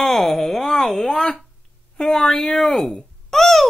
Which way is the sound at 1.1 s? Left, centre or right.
Left.